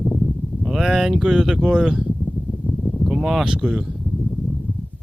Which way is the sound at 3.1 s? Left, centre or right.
Centre.